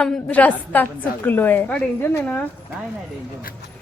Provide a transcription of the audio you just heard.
रस्ता चुकलोय. का डेंजर नाही ना? नाही, डेंजर.